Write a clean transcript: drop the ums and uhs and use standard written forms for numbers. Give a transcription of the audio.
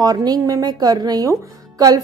Morning में मैं कर रही हूँ। कल।